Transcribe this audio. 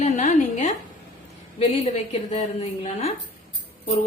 இல்லைன்னா நீங்கள் வெளியில் வைக்கிறதா இருந்தீங்களான்னா ஒரு